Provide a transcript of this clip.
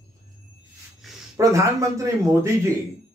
Pradhan Mantri Modi ji.